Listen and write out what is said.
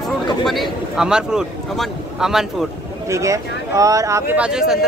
Fruit company. Amar fruit, Aman fruit, ठीक है। और आपके पास जो संतरा।